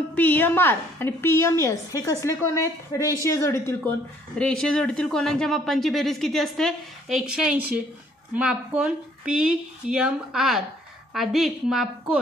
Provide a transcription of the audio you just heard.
PMR आणि PMS हे कसले कोन आहेत? रेषीय जोडीतील कोन. रेषीय जोडीतील कोनांच्या मापांची बेरीज किती असते? 180. मापकोन PMR अधिक मापकोन.